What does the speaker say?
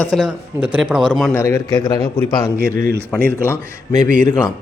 இந்த திரைப்படம் வருமானம் நிறைய பேர் கேட்குறாங்க. குறிப்பாக அங்கேயே ரிலீஸ் பண்ணியிருக்கலாம், மேபி இருக்கலாம்.